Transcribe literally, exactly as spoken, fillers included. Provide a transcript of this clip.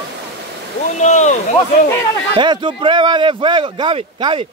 Uno. Es tu prueba de fuego. Gaby, Gaby.